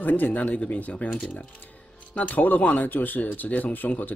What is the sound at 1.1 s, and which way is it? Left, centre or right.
Speech, centre.